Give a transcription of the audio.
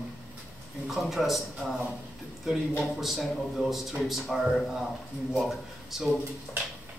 In contrast, 31% of those trips are in walk. So.